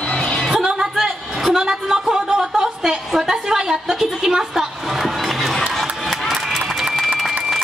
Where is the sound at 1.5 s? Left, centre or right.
Centre.